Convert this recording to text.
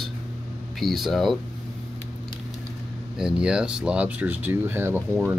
Piece out. And yes, lobsters do have a horn.